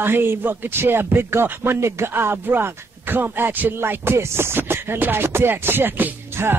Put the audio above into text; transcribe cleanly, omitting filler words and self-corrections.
I ain't rockin' chair, big up my nigga I rock. Come at you like this and like that, check it. Ha.